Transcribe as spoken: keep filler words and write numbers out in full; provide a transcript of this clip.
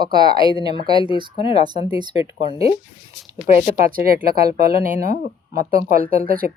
ఒక ఐదు నిమ్మకాయలు తీసుకొని రసం తీసి పెట్టుకోండి. ఇప్పుడైతే పచ్చడి ఎట్లా కలపాలో నేను మొత్తం కొలతలతో చెప్తాను.